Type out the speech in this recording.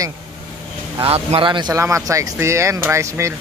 At maraming salamat sa XTN Rice Mill.